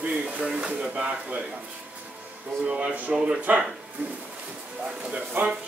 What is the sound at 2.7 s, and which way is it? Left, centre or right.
Speech, right.